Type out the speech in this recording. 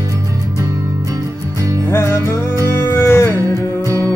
Amaretto.